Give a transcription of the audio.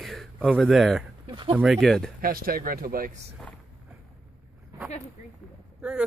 Over there, and we're good. Hashtag rental bikes. We're gonna go.